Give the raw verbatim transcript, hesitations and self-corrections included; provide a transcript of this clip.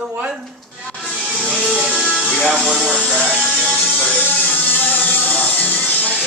One. We have one more track. And we can put it.